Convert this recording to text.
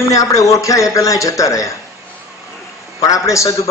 એમને આપણે ઓળખ્યા એ પહેલા જતા રહ્યા, પણ આપણે સદભાવ.